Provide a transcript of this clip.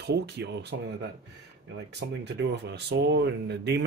Touki or something like that. Like something to do with a sword and a demon.